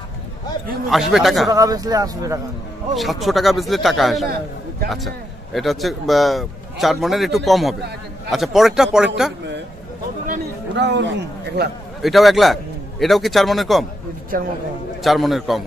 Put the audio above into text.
আসবে টাকা? টাকা বেচলে আসবে টাকা। 700 টাকা বেচলে টাকা আসবে। আচ্ছা, এটা হচ্ছে 4 মনের একটু কম হবে। আচ্ছা, পরেরটা? পরেরটা? ওটাও 1 লাখ। এটাও 1 লাখ। এটাও কি 4 মনের কম? 4 মণ কম। 4 মনের কম।